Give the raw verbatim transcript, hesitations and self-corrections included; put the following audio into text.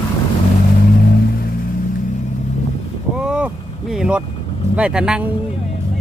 โอ้ มีรถไว้ถ้านั่ง